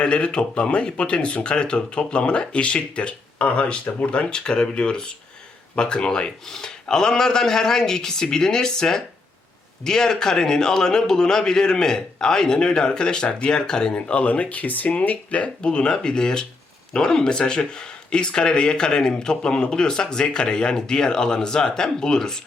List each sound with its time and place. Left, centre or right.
0.0 s speech: left
4.3 s a man's voice: left
13.9 s speech: left; by 22.4 s centre